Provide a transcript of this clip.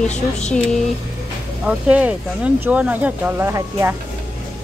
Sushi. Ok, cho nên chúa nó cho lời hai tia.